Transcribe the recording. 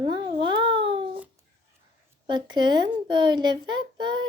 Wow. Bakın böyle ve böyle.